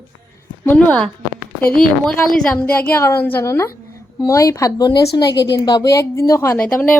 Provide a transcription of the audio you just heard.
মনুৱা, হেৰি, মই কালি যাম দিয়া। কিয় কাৰণ জানো না? মই ভাত বনাই আছো নাই কেইদিন, বাবুৱে একদিনো খোৱা নাই তাৰমানে।